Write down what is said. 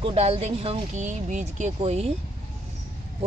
को डाल देंगे हम कि बीज के कोई।